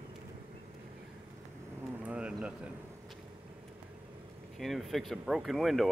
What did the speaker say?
Oh, nothing. Can't even fix a broken window